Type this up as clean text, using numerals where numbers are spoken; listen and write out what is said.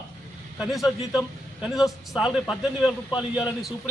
కనీస జీతం, కనీస సాలరీ 18,000 రూపాయలు ఇవ్వాలని సుప్రీం.